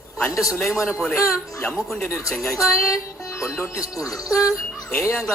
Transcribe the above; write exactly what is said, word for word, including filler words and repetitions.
അന്റെ സുലൈമാനെ പോലെ ഞമ്മക്കുണ്ട് ഒരു ചെങ്ങായി കൊണ്ടോട്ടി സ്കൂളിൽ ഏഴാം ക്ലാസ്.